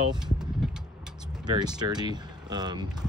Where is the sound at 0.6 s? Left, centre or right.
Centre.